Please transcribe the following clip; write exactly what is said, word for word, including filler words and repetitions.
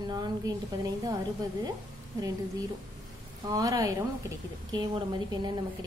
நான்கு இன்ட்டு பதினைந்து அறுபது, ரெண்டு ஜீரோ, ஆறாயிரம் கிடைக்குது. கேவோட மதிப்பு என்னன்னு நமக்கு.